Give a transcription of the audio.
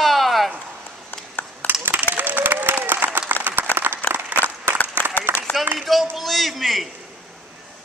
I can see some of you don't believe me.